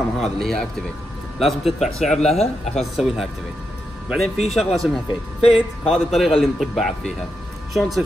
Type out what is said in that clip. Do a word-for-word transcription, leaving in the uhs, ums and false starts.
هذه اللي هي activate، لازم تدفع سعر لها عشان تسوي لها activate. بعدين في شغله اسمها fate. Fate هذه الطريقة اللي نطق بعض فيها. شلون تصير؟